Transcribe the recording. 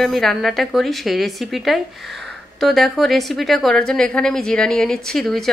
আমি রান্নাটা করি সেই রেসিপিটাই। তো দেখো, রেসিপিটা করার জন্য এখানে আমি জিরা নিয়ে নিচ্ছি 2 চা।